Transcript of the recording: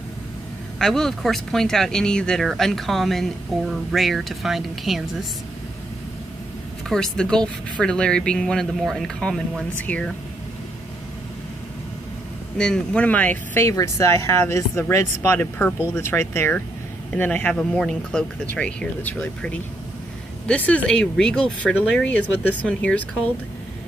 I will, of course, point out any that are uncommon or rare to find in Kansas. Of course, the Gulf fritillary being one of the more uncommon ones here. And then one of my favorites that I have is the red spotted purple that's right there. And then I have a mourning cloak that's right here that's really pretty. This is a regal fritillary is what this one here is called.